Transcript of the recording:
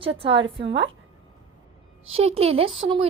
Tarifim var. Şekliyle sunumu.